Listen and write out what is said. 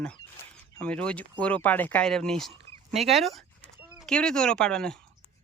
અમે રોજ ઓરો પાડે કાયરવની, નહીં કાયરો? કેવી રીતે ઓરો પાડવાનો?